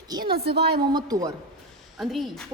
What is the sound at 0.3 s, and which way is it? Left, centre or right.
Speech, right.